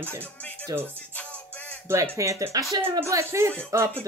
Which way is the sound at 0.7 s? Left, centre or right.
Right.